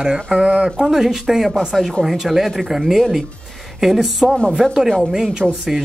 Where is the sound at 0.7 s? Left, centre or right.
Centre.